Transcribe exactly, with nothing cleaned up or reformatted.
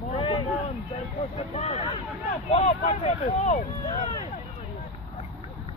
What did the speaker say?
Come on, come on. Push the pass. Go, Patrick, go.